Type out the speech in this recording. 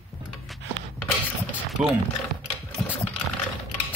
Boom.